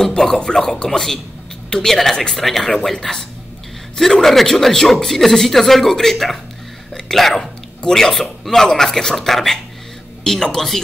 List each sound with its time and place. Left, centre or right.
0.0 s a sound: centre
0.4 s a man's voice: centre
2.3 s a man's voice: centre